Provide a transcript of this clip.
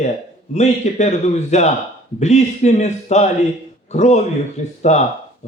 Мы теперь друзья, близкими стали кровью Христа.